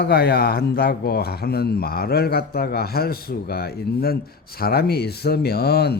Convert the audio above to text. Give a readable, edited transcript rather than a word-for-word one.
막아야 한다고 하는 말을 갖다가 할 수가 있는 사람이 있으면.